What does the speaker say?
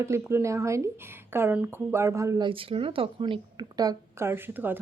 ক্লিপগুলো নেওয়া হয়নি, কারণ খুব আর ভালো লাগছিল না তখন, একটুকটাক কারোর সাথে কথা।